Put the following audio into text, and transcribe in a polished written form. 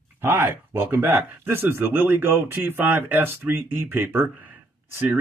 Hi, welcome back. This is the LilyGO T5S3 ePaper Series.